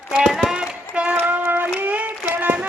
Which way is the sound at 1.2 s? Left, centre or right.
Right.